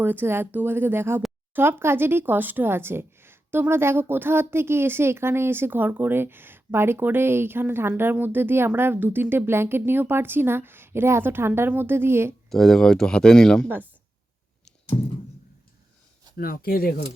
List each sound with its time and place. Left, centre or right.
0.0 s speech: right
12.5 s speech: centre